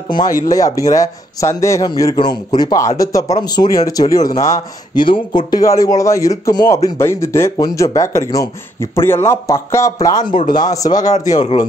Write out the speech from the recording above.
இருக்குமா இல்லையா அப்படிங்கிற சந்தேகம் இருக்கணும். குறிப்பாக அடுத்த படம் சூரியன் அடித்து வெளியே வருதுன்னா இதுவும் கொட்டுக்காளி போல தான் இருக்குமோ அப்படின்னு பயந்துட்டு கொஞ்சம் பேக் அடிக்கணும். இப்படியெல்லாம் பக்கா பிளான் போட்டு தான் சிவகார்த்திகேயன் அவர்கள்.